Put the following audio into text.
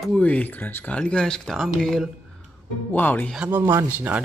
Wih, keren sekali guys, kita ambil. Wow, lihat teman-teman, di sini ada.